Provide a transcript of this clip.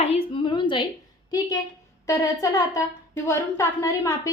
काही मिळून जाईल. ठीक आहे, तर चला आता मी वरून टाकणारी मापे.